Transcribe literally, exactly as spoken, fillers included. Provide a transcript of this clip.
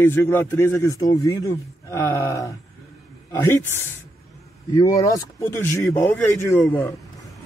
Vírgula três aqui estou ouvindo a, a Hits e o horóscopo do Giba. Ouve aí de novo, ó.